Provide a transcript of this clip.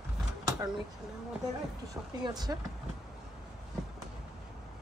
কারণ এখানে আমাদের একটু শপিং আছে।